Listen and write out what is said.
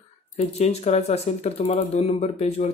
हे चेंज करायचं असेल तर तुम्हाला 2 नंबर पेजवर.